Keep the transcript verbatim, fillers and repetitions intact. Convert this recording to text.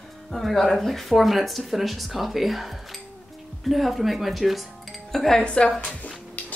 Oh my god, I have like four minutes to finish this coffee. And I have to make my juice. Okay, so.